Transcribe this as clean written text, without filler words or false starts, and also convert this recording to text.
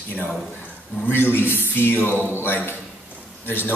You know, really feel like there's no